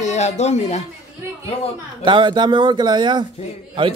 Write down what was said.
Esas dos, mira. Está mejor que la de allá. Sí. Ahorita.